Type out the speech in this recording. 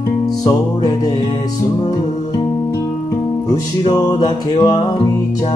それで済む。後ろだけは見ちゃ。